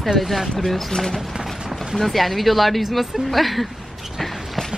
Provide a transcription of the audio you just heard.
Sevecen duruyorsun dedi. Nasıl yani, videolarda yüzüm asık mı?